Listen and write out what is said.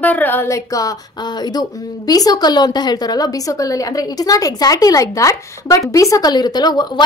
Like ಇದು ಬೀಸೋಕಲ್ಲು ಅಂತ ಹೇಳ್ತಾರಲ್ಲ, ಬೀಸೋಕಲ್ಲಲ್ಲಿ ಅಂದ್ರೆ it is not exactly like that, but ಬೀಸೋಕಲ್ಲು ಇರುತ್ತಲ್ಲ.